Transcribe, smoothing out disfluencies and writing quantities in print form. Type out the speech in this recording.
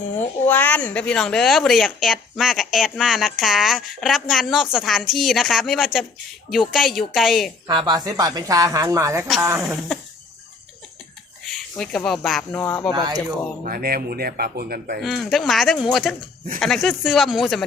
อ้วนเด้อพี่น้องเด้อผู้ใดอยาก add มาก็ add มานะคะ รับงานนอกสถานที่นะคะ ไม่ว่าจะอยู่ใกล้อยู่ไกล 5 บาท 10 บาทเป็นชาอาหารหมานะคะ อุ้ยก็บ่บาปเนาะบ่บาปเจ้าของ หมาแน่หมูแน่ปลาปนกันไป ทั้งหมาทั้งหมูทั้งอันนั้นคือซื้อว่าหมูสม